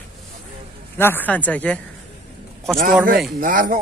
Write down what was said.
Narxi qancha aka? Qochib bormang. Narxi.